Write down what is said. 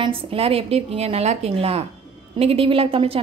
Friends, எல்லோரும் எப்படி இருக்கீங்க? நல்லா இருக்கீங்களா? இன்றைக்கி டிவிலாக் தமிழ்.